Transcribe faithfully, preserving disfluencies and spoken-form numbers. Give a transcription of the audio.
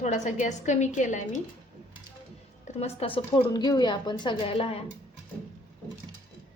थोडासा गॅस कमी केला आहे मी. तर मस्त असं फोडून घेऊया आपण सगळ्या लाह्या.